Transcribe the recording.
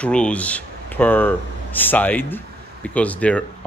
Screws per side because there